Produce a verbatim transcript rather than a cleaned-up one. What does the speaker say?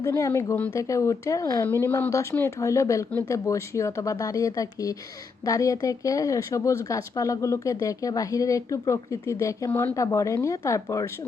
দিনে আমি ঘুম থেকে উঠে মিনিমাম দশ মিনিট হইলেও ব্যালকনিতে বসি অথবা দাঁড়িয়ে থাকি। দাঁড়িয়ে থেকে সবুজ গাছপালাগুলোকে দেখে, বাহিরের একটু প্রকৃতি দেখে মনটা ভরে নিয়ে তারপর।